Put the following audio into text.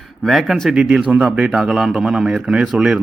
Vacancy details வந்து update ஆகலான்ற மாதிரி நம்ம ஏற்கனவே சொல்லியிருந்தோம்.